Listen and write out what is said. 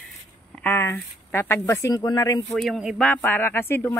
Tatagbasin ko na rin po yung iba para kasi